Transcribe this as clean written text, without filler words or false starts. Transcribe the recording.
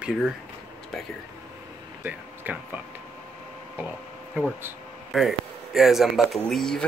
Computer, it's back here. Yeah, it's kind of fucked. Oh well, it works. Alright, guys, I'm about to leave.